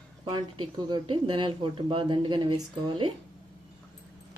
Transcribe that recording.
Quantity ఎక్కువ కాబట్టి ధనియాల పౌడర్ బాగా దండిగానే వేసుకోవాలి.